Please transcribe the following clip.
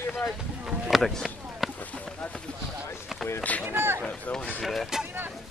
Thanks. Waited for someone to catch up. That wasn't too bad.